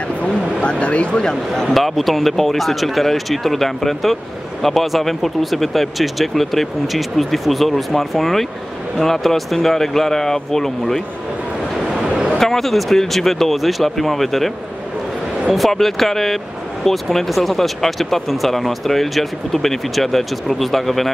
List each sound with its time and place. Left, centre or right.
0.2 s speech: left
1.6 s speech: centre
11.9 s a sound: centre
12.4 s speech: centre
15.5 s speech: centre